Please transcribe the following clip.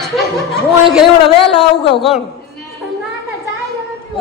હું કે એવડા વહેલા આવું કહું.